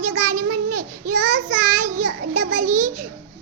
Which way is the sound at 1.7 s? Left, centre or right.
Right.